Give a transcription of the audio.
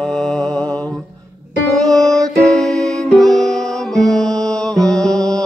The kingdom of